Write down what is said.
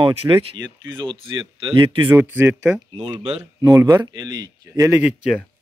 3lik 737 737 01 01 52. 52.